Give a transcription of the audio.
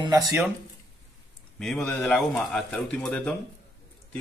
Una acción, medimos desde la goma hasta el último tetón.